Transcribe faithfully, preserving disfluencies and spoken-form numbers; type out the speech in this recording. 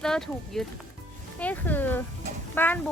ตอร์ถูกยึด นี่คือบ้าน